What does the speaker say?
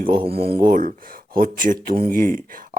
গ্রহ মঙ্গল হচ্ছে তুঙ্গি।